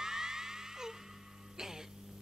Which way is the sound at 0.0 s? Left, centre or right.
Centre.